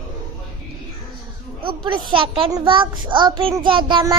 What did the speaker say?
ఇప్పుడు second box open చేద్దామా?